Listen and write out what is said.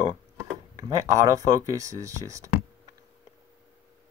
My autofocus is just...